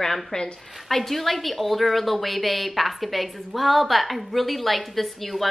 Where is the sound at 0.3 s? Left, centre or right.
Left.